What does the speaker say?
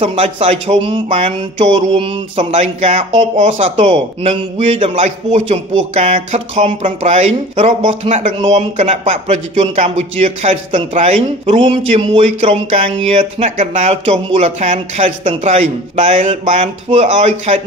សម្ដេចសាយឈុំបានចូលរួមសម្ដែងការអបអរសាទរនិងវាយតម្លៃខ្ពស់ចំពោះការខិតខំប្រឹងប្រែងរបស់ថ្នាក់ដឹកនាំគណបក្សប្រជាជនកម្ពុជាខេត្តស្ទឹងត្រែងរួមជាមួយក្រុមការងារថ្នាក់កណ្ដាលចុះមូលដ្ឋានខេត្តស្ទឹងត្រែងដែលបានធ្វើឲ្យខេត្ត